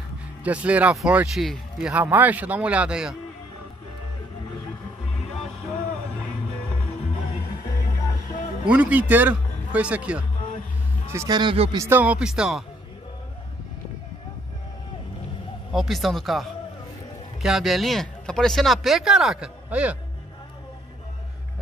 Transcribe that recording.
De acelerar forte e errar a marcha, dá uma olhada aí, ó. O único inteiro foi esse aqui, ó. Vocês querem ver o pistão? Olha o pistão, ó. Olha o pistão do carro. Quer uma bielinha? Tá parecendo a P, caraca. Aí, ó.